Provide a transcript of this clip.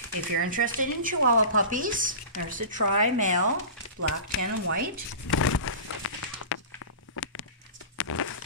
If you're interested in Chihuahua puppies, there's a tri-male, black, tan, and white.